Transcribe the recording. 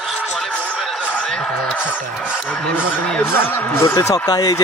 ଗୋଟେ ଛକା ହେଇଯାଇଛି।